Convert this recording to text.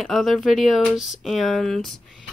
Other videos, and